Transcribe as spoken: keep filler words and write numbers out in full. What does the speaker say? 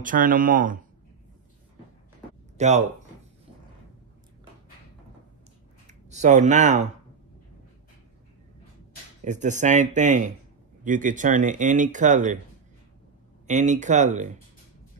Turn them on. Dope. So now it's the same thing. You could turn it any color, any color.